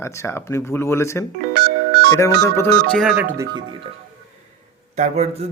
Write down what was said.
আচ্ছা, আপনি ভুল বলেছেন। এটার মধ্যে প্রথমে চেহারাটা একটু দেখিয়ে দিই এটার, তারপর।